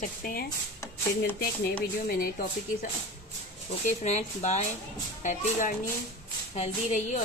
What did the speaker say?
सकते हैं। फिर मिलते हैं एक नए वीडियो में नए टॉपिक के साथ। Okay friends, bye, happy gardening, healthy रहिए।